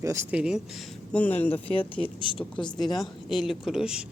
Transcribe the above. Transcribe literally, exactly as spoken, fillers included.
Göstereyim. Bunların da fiyatı yetmiş dokuz lira elli kuruş.